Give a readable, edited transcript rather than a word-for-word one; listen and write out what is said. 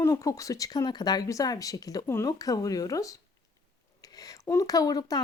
Unun kokusu çıkana kadar güzel bir şekilde unu kavuruyoruz. Unu kavurduktan